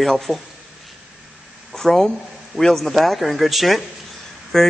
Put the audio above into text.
Helpful. Chrome wheels in the back are in good shape. Very